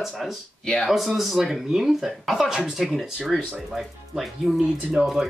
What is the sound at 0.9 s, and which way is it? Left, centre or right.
Speech, centre.